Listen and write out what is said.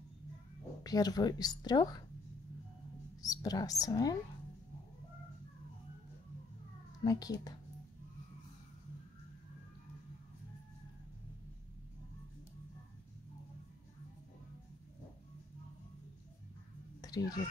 Первую из трех сбрасываем. Накид. 3